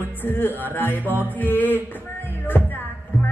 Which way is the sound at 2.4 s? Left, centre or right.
Left.